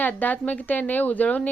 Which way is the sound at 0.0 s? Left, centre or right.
Left.